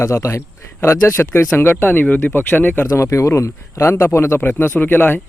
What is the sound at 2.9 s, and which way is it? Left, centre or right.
Speech, left.